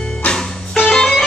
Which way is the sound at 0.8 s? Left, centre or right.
Centre.